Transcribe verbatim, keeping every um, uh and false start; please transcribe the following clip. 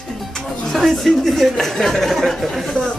Sen şimdi diyor.